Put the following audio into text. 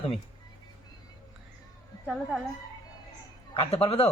তুমি চলো তাহলে। কাটতে পারবে তো?